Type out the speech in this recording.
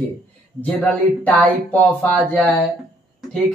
Generally type of आ जाए, ठीक।